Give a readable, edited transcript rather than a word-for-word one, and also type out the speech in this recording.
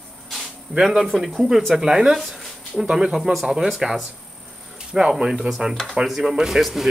Werden dann von der Kugel zerkleinert und damit hat man sauberes Gas. Wäre auch mal interessant, falls es jemand mal testen will.